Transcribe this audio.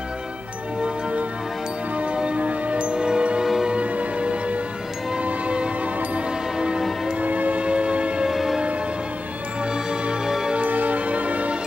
(no speech)